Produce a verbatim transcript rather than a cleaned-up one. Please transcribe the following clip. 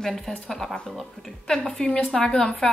Vandfast holder bare bedre på det. Den parfume, jeg snakkede om før,